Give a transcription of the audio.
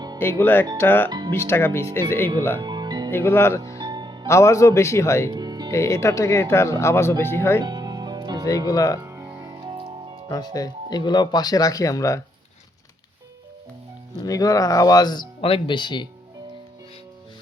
এইগুলা একটা 20 টাকা পিস। এই যে এইগুলার আওয়াজও বেশি হয়, এটার থেকে এটার আওয়াজও বেশি হয়। এই যে এইগুলা আছে, এগুলাও পাশে রাখি আমরা। এগুলোর আওয়াজ অনেক বেশি।